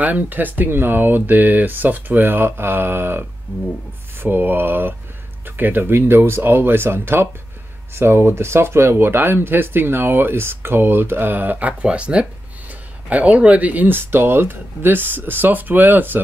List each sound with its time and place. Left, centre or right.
0.0 s speech: right